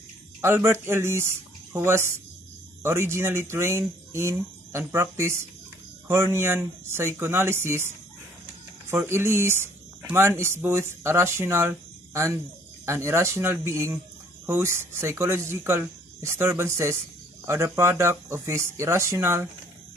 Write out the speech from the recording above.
Albert Ellis, who was originally trained in and practiced Hornean psychoanalysis. For Ellis, man is both a rational and an irrational being whose psychological disturbances are the product of his irrational.